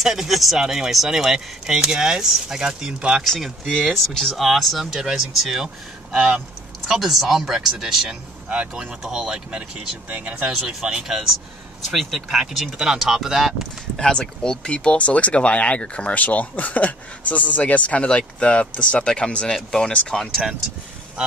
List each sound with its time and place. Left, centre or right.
0.0 s speech: centre
3.3 s speech: centre
6.9 s speech: centre
8.5 s speech: right
9.0 s speech: centre
13.9 s speech: centre
19.5 s speech: centre